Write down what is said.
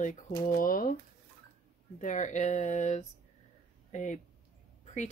Really cool. There is a